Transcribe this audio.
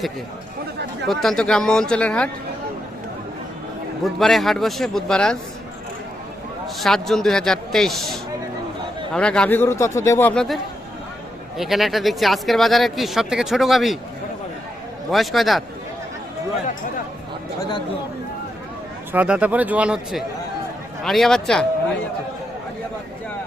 থেকে প্রত্যন্ত গ্রাম্য অঞ্চলের হাট। বুধবারে হাট বসে, বুধবার আজ 7 জুন 2023। আমরা গাভী গরু তথ্য দেবো আপনাদের। এখানে একটা দেখছি আজকের বাজারে কি সব থেকে ছোট গাভী। বয়স কয় দাঁত? 6 দাঁত পরে জোয়ান হচ্ছে। আড়িয়া বাচ্চা।